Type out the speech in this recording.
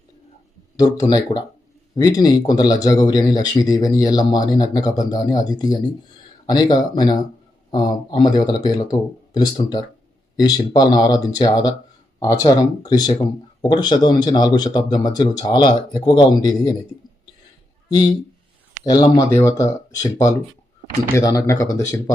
దొరుకుతున్నాయి కూడా. వీటిని కొందరు లజ్జాగౌరి అని, లక్ష్మీదేవి అని, ఎల్లమ్మ అని, నగ్నకబంధ అని, అదితి అని అనేకమైన అమ్మ దేవతల పేర్లతో పిలుస్తుంటారు. ఈ శిల్పాలను ఆరాధించే ఆచారం క్రీస్తుశకం 1వ శతాబ్దం నుంచి 4వ శతాబ్దం మధ్యలో చాలా ఎక్కువగా ఉండేది అనేది. ఈ ఎల్లమ్మ దేవత శిల్పాలు లేదా నగ్నకబంధ శిల్పాలు.